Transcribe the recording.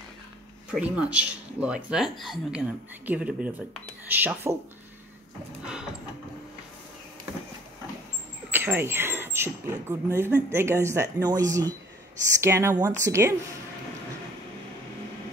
Pretty much like that, and we're going to give it a bit of a shuffle. Okay, it should be a good movement. There goes that noisy scanner once again.